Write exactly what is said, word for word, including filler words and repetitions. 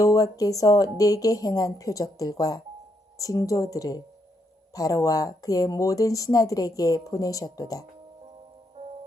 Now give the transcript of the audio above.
여호와께서 네게 행한 표적들과 징조들을 바로와 그의 모든 신하들에게 보내셨도다.